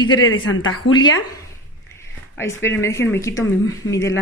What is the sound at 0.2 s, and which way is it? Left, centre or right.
Speech, left.